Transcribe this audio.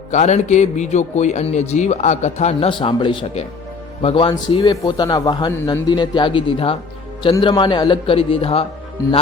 કારણ કે બીજો કોઈ અન્ય જીવ આ કથા ન સાંભળી શકે. ભગવાન શિવે પોતાના વાહન નંદીને ત્યાગી દીધા, ચંદ્રમાને અલગ કરી દીધા.